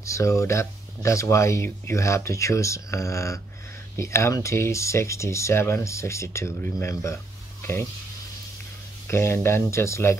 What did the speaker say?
So that's why you have to choose the MT6762, remember. Okay, and then just like